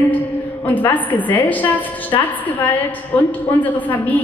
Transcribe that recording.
Und was Gesellschaft, Staatsgewalt und unsere Familie.